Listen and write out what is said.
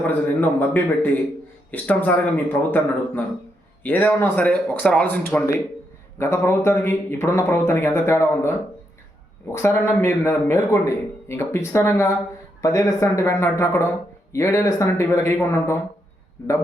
ప్రజలు ఎన్నో మభ్యపెట్టి ఇష్టానుసారంగా మీ ప్రభుత్వాన్ని నడుపుతున్నారు. ఏదేమన్నా సరే ఒకసారి ఆలోచించుకోండి, గత ప్రభుత్వానికి ఇప్పుడున్న ప్రభుత్వానికి ఎంత తేడా ఉందో ఒకసారన్నా మీరు మేల్కోండి. ఇంకా పిచ్చితనంగా 10 ఏళ్ళు ఇస్తానంటే వెంటనే అట్టు నొక్కడం, 7 ఏళ్ళు ఇస్తానంటే వీళ్ళకి ఇవ్వకుండా ఉండటం. డబ్బు.